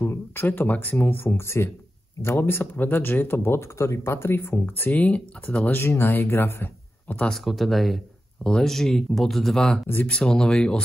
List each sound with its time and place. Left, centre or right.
0.0 s speech: left
4.9 s speech: left
5.7 s speech: left
7.2 s speech: centre